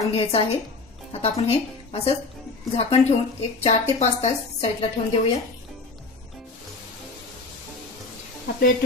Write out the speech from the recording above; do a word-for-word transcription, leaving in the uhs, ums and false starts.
घ्यायचं आहे. आता आपण हे असंच झाकण ठेवून एक चार ते पाच तास साईडला ठेवून देऊया. आपले.